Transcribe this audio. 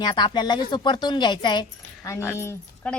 आता आपल्याला लगेच तो परतून घ्यायचा आहे आणि कढई.